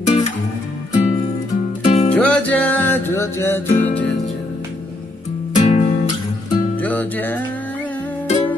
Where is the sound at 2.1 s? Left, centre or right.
Centre.